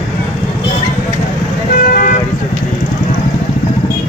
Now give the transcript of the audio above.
हरी सब्जी।